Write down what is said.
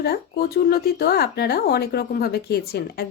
কচুরলতি তো আপনারা অনেক রকমভাবে খেয়েছেন।